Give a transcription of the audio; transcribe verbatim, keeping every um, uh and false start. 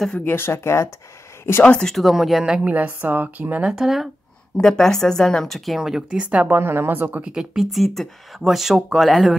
Összefüggéseket, és azt is tudom, hogy ennek mi lesz a kimenetele, de persze ezzel nem csak én vagyok tisztában, hanem azok, akik egy picit vagy sokkal előre.